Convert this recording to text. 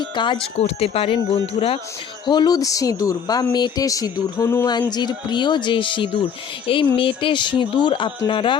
কাজ করতে পারেন বন্ধুরা, হলুদ সিঁদুর বা মেটে সিঁদুর, হনুমানজির প্রিয় যে সিঁদুর, এই মেটে সিঁদুর আপনারা।